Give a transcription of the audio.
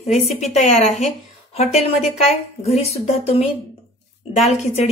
Recipe तयार आहे. हॉटेलमध्ये काय, घरी सुद्धा तुम्ही दाल खिचडी.